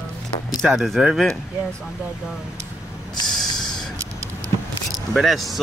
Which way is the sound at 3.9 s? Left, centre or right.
Right.